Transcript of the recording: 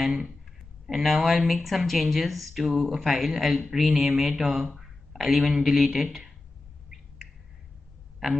And now I'll make some changes to a file. I'll rename it or I'll even delete it. I'm